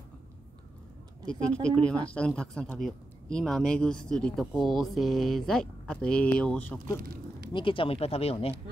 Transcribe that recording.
出てきてくれました。うん、たくさん食べよう。今、目薬と抗生剤、あと栄養食。ミケちゃんもいっぱい食べようね。